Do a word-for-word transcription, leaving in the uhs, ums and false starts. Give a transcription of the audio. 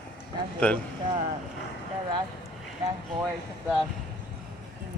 Der, Der, der, der, der, der, der.